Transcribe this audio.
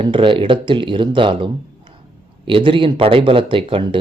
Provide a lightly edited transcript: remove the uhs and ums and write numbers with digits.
என்ற இடத்தில் இருந்தாலும் எதிரியின் படைபலத்தைக் கண்டு.